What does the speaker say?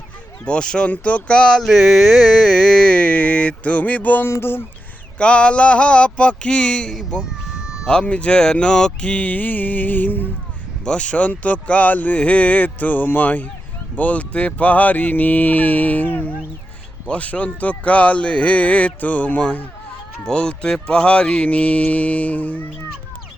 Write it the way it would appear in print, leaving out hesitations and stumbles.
বসন্তকালে তুমি বন্ধু কালা পাখি, আমি যেন কি বসন্তকালে তোমায় বলতে পারিনি, বসন্তকালে তোমায় বলতে পারিনি।